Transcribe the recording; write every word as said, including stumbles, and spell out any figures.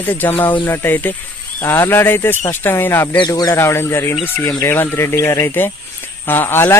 అయితే జమ ఉన్నట్టయితే ఆర్లాడైతే స్పష్టమైన అప్డేట్ కూడా రావడం జరిగింది సీఎం రేవంత్ రెడ్డి గారు అయితే. అలా.